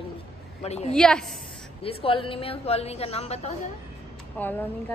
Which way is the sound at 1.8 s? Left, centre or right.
Centre.